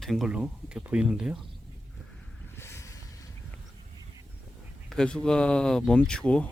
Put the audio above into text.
된 걸로 이렇게 보이는데요. 배수가 멈추고.